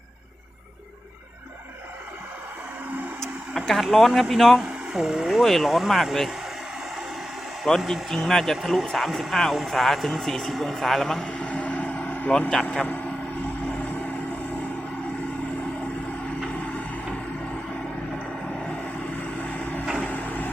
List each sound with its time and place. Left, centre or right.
3.5 s speech: centre
5.3 s speech: centre
7.6 s speech: centre
11.3 s vehicle: left
19.2 s vehicle: left
20.1 s a sound: left